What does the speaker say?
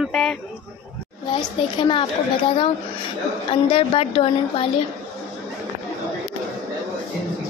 पे। गाइस देखिए, मैं आपको बताता हूँ अंदर बर्ड डोनट वाले।